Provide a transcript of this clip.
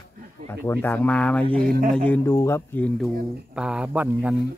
ต่างคนต่างมายืนดูครับ ยืนดูปลาบ้อนกัน